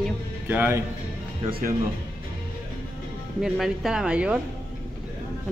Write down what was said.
¿Qué hay? ¿Qué haciendo? Mi hermanita la mayor.